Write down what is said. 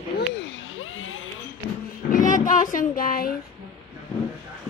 Is that awesome, guys?